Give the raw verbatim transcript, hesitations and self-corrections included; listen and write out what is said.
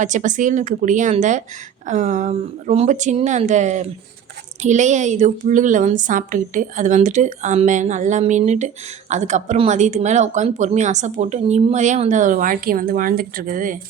பச்சை பசேல்னு இருக்கக்கூடிய அந்த ரொம்ப சின்ன அந்த இலையை இது புல்லுகளை வந்து சாப்பிட்டுக்கிட்டு அது வந்துட்டு மெ நல்லா மென்றுட்டு அதுக்கப்புறம் மதியத்துக்கு மேலே உட்காந்து பொறுமையாக அசை போட்டு நிம்மதியாக வந்து அதோடய வாழ்க்கையை வந்து வாழ்ந்துக்கிட்டு இருக்குது.